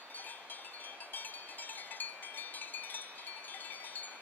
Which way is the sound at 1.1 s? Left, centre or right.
Left.